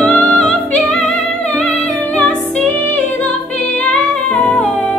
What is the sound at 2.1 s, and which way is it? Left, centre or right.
Music, left.